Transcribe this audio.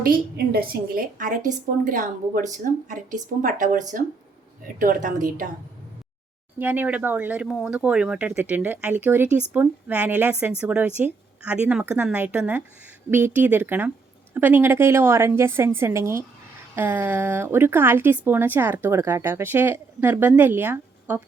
പൊടി ഉണ്ടെച്ചെങ്കിൽ അര ടീസ്പൂൺ ഗ്രാമ്പു പൊടിച്ചതും അര ടീസ്പൂൺ പട്ട പൊടിച്ചതും ഇട്ട് കൊടുത്താൽ മതി കേട്ടോ. ഞാനിവിടെ ബൗളിൽ ഒരു 3 കോഴിമുട്ട എടുത്തിട്ടുണ്ട്. അതിലേക്ക് 1 teaspoon vanilla essence കൂടെ ഒഴിച്ച് ആദ്യം നമുക്ക് നന്നായിട്ടൊന്ന് ബീറ്റ് ചെയ്തെടുക്കണം. അപ്പോൾ നിങ്ങളുടെ കയ്യിൽ ഓറഞ്ച് എസൻസ് ഉണ്ടെങ്കിൽ ഒരു 1/4 ടീസ്പൂണ് ചേർത്ത് കൊടുക്കാം കേട്ടോ. പക്ഷേ നിർബന്ധമില്ല.